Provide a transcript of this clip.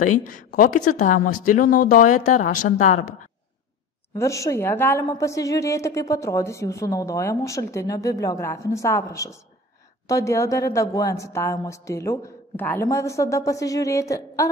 Tai, kokį citavimo stilių naudojate rašant darbą. Viršuje galima pasižiūrėti, kaip atrodys jūsų naudojamo šaltinio bibliografinis aprašas. Todėl beredaguojant citavimo stilių, galima visada pasižiūrėti, ar